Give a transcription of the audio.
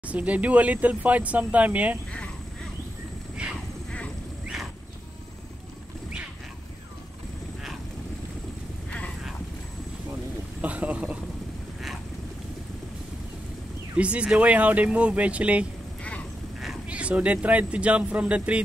So they do a little fight sometime, yeah? This is the way how they move actually. So they try to jump from the tree.